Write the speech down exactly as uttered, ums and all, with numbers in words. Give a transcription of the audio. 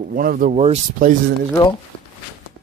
One of the worst places in Israel.